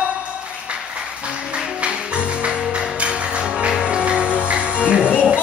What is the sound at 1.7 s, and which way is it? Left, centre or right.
Music, right.